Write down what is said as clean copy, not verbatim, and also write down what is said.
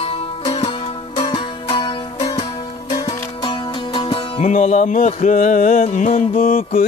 Min ola mixin min bû.